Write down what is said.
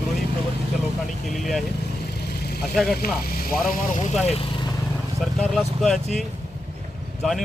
द्रोही प्रवृत्तीच्या लोकांनी केलेली आहे. अशा घटना वारंवार होत आहेत. सरकारला सुद्धा याची जाणीव.